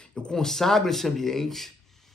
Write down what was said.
Eu consagro esse ambiente.